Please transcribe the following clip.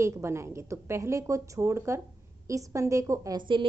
एक बनाएंगे। तो पहले को छोड़कर इस फंदे को ऐसे ले।